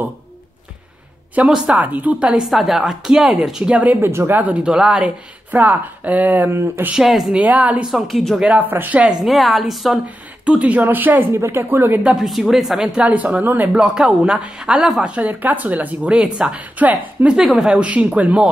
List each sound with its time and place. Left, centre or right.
1.3 s a woman's voice: centre
2.2 s a woman's voice: centre; by 6.9 s right
6.9 s a woman's voice: centre
7.3 s a woman's voice: centre
7.9 s a woman's voice: centre
8.4 s speech: centre
9.2 s a woman's voice: centre
10.0 s speech: centre
12.0 s a woman's voice: centre
12.3 s a woman's voice: centre; by 13.7 s right
13.7 s a woman's voice: centre
15.1 s a woman's voice: right